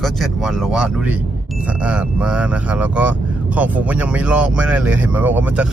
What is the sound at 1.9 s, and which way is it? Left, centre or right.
Speech, centre.